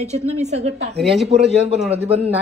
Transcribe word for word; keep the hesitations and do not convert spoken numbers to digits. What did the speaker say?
त्याच्यात ना मी सगळं टाक. यांची पूर्ण जेवण बनवणार होती पण.